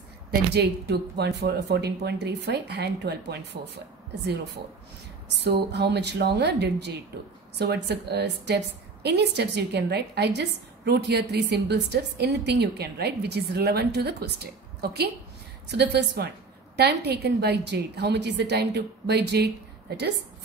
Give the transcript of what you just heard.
That Jade took 14.35 and 12.4504. So how much longer did Jade took? So what's the steps? Any steps you can write. I just wrote here three simple steps. Anything you can write which is relevant to the question. Okay. So the first one, time taken by Jade. How much is the time took by Jade? That is